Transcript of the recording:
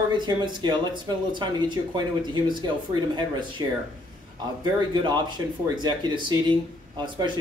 With Humanscale, let's spend a little time to get you acquainted with the Humanscale Freedom Headrest Chair. A very good option for executive seating, especially